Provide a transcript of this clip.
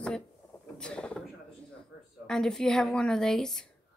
And if you have one of these,